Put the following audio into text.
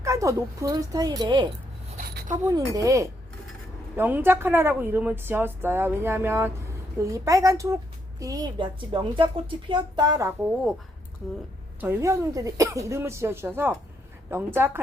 약간 더 높은 스타일의 화분인데 명자칼라라고 이름을 지었어요. 왜냐하면 이 빨간 초록이 마치 명자꽃이 피었다라고 저희 회원님들이 이름을 지어주셔서 명자.